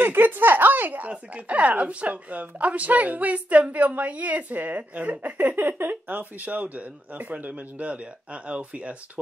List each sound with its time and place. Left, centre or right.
0.0 s speech: right